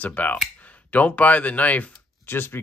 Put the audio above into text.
about. Don't buy the knife just